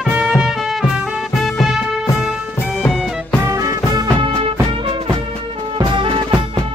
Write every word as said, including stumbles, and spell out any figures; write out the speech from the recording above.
(no speech)